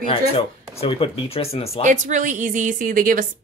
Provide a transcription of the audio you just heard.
All right, so we put Beatrice in the slot. It's really easy. See, they give us